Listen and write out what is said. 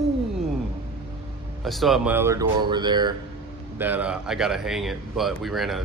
I still have my other door over there that I got to hang it, but we ran out of